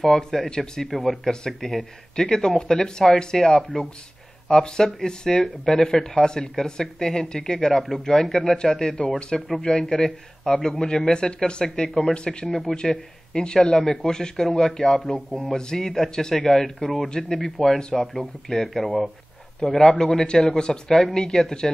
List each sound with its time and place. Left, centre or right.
0.2 s speech: centre
1.2 s speech: centre
12.4 s speech: centre
13.3 s speech: left
15.3 s speech: centre